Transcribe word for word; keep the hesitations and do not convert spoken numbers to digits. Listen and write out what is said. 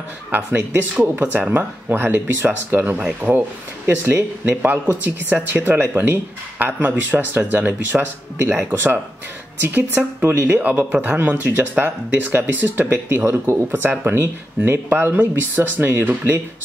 आफ्नै देशको उपचारमा उहाँले विश्वास गर्नुभएको हो। यसले नेपालको चिकित्सा क्षेत्रलाई पनि आत्मविश्वास र जनविश्वास दिलाएको छ। चिकित्सक टोलीले अब प्रधानमन्त्री जस्ता देशका विशिष्ट व्यक्तिहरूको उपचार पनि नेपालमै विश्वसनीय रूपले।